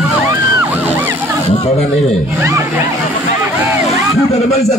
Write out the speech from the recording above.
Tontonan ini. Kita kembali.